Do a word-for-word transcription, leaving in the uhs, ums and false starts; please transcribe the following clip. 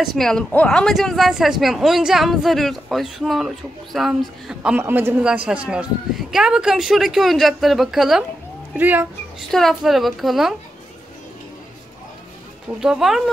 Şaşmayalım. O amacımızdan şaşmayalım. Oyuncağımızı arıyoruz. Ay şunlar da çok güzelmiş. Ama amacımızdan şaşmıyoruz. Gel bakalım şuradaki oyuncaklara bakalım. Rüya şu taraflara bakalım. Burada var mı?